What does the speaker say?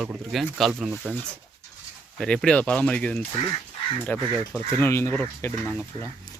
கொடுத்துருக்கேன், கால் பண்ணுங்கள் ஃப்ரெண்ட்ஸ். வேறு எப்படி அதை பராமரிக்கிறதுன்னு சொல்லி நிறைய பேர் திருநெல்வேலியிலேருந்து கூட கேட்டிருந்தாங்க ஃபுல்லாக.